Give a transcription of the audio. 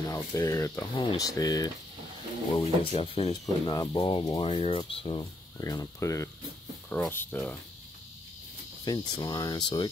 Out there at the homestead where we just got finished putting our barbed wire up, so we're gonna put it across the fence line so it